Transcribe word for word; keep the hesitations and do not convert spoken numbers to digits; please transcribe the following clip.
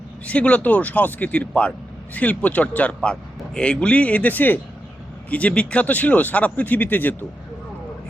সেগুলো তো সংস্কৃতির পার্ট, শিল্পচর্চার পার্ট। এগুলি এদেশে কি যে বিখ্যাত ছিল, সারা পৃথিবীতে যেত।